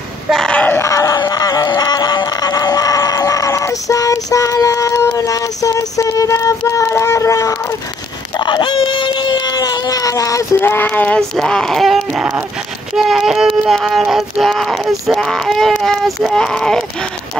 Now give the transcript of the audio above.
Soy solo un asesino por error.